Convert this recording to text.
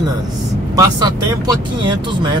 Passatempo a 500 metros.